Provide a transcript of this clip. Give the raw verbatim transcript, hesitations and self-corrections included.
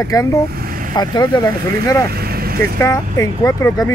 Sacando atrás de la gasolinera que está en Cuatro Caminos.